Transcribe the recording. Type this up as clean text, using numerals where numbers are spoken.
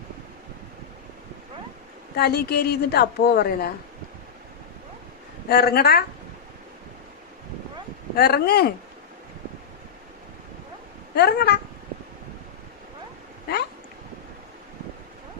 തലയിൽ കയറി ഇരുന്നിട്ട് അപ്പോ പറയണ. ഇറങ്ങടാ, ഇറങ്ങ്, ഇറങ്ങടാ. ഏ?